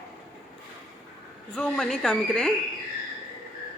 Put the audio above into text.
Zoom பண்ணி காமிக்கிறேன்.